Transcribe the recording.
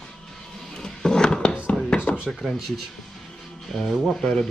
Zostaje jeszcze przekręcić łaperę.